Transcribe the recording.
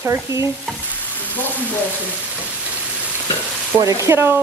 Turkey for the kiddos.